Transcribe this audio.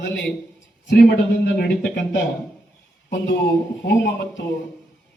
ಶ್ರೀಮಠದಿಂದ ನಡೀತಕ್ಕಂಥ ಒಂದು ಹೋಮ ಮತ್ತು.